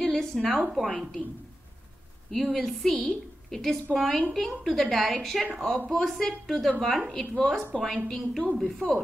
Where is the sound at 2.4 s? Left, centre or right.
Centre.